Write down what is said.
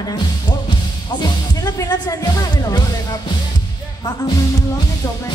นะ โอ้ ศิลปินรับเชิญเยอะมากเลยเหรอ เยอะเลยครับ เอามาร้องให้จบเลย